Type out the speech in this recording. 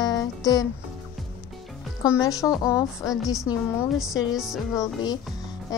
The commercial of this new movie series will be.